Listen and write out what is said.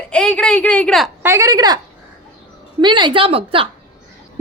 ए, इकडे इकडे इकडं, टायगर इकडं. मी नाही, जा मग जा.